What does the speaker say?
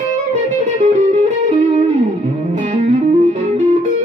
(no speech)